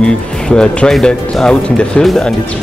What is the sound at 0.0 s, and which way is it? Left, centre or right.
Speech, centre.